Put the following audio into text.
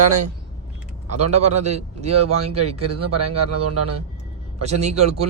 ആണ്. അതുകൊണ്ടാ പറഞ്ഞത് നീ വാങ്ങി കഴിക്കരുതെന്ന് പറയാൻ കാരണം അതുകൊണ്ടാണ്. പക്ഷെ നീ കേൾക്കൂല.